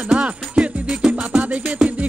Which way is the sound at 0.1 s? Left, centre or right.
Centre.